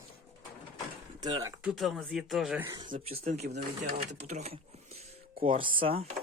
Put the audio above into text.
Так, тут у нас є теж запчастинки, будемо витягувати потрохи. Корса.